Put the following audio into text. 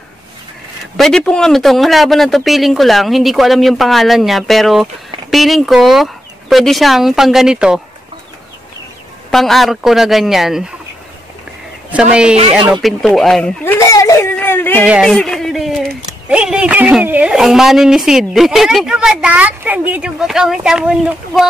Pwede pong ano tong halaman na to, feeling ko lang, hindi ko alam yung pangalan niya, pero feeling ko, pwede siyang pang ganito. Pang arko na ganyan. Sa may ano, pintuan. Ayan. Ang maninisid. Hello ka ba, Dak? Nandito po kami sa bundok po.